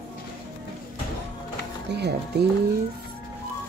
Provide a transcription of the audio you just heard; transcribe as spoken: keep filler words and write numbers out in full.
They have these.